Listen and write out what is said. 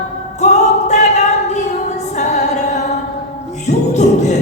곱다가 미운 사람. 이 정도로 돼.